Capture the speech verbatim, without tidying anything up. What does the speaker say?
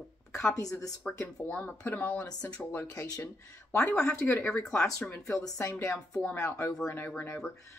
copies of this freaking form or put them all in a central location? Why do I have to go to every classroom and fill the same damn form out over and over and over?